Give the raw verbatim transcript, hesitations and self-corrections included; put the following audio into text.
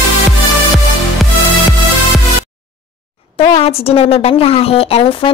तो आज डिनर में बन रहा है एलिफेंट।